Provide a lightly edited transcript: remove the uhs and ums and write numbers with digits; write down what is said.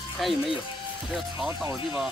看有没有这个草倒的地方。